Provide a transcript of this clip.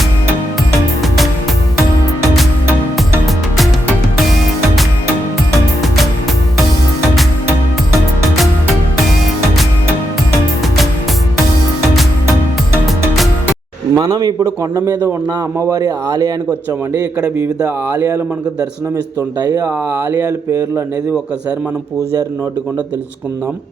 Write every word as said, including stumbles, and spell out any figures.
మనం ఇప్పుడు కొండ మీద ఉన్న అమ్మవారి ఆలయానికి వచ్చామండి. ఇక్కడ వివిధ ఆలయాలు మనకు దర్శనం ఇస్తుంటాయి. ఆ ఆలయాల పేర్లు అనేది ఒకసారి మనం పూజారి నోటి గుండా తెలుసుకుందాం.